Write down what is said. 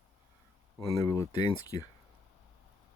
Вони велетенські.